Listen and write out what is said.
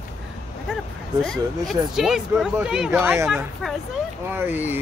I got a present. This has one good-looking guy on the present.